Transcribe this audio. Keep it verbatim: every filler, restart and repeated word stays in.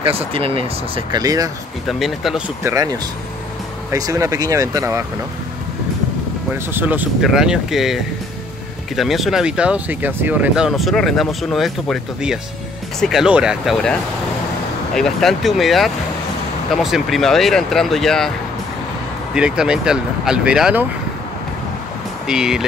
Casas tienen esas escaleras y también están los subterráneos. Ahí se ve una pequeña ventana abajo, ¿no? Bueno, esos son los subterráneos que, que también son habitados y que han sido arrendados. Nosotros arrendamos uno de estos por estos días. Hace calor a esta hora. Hay bastante humedad. Estamos en primavera, entrando ya directamente al, al verano. Y